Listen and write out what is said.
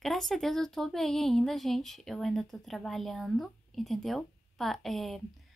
Graças a Deus eu tô bem ainda, gente. Eu ainda tô trabalhando, entendeu?